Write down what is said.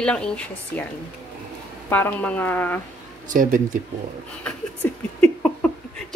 Ilang inches yan? Parang mga 74.